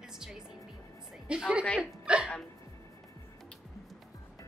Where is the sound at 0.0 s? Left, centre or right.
Centre.